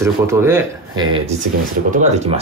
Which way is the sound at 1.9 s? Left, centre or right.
Right.